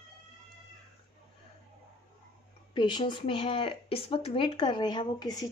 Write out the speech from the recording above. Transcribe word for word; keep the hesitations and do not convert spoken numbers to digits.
Patience में है, इस वक्त वेट कर रहे हैं वो किसी।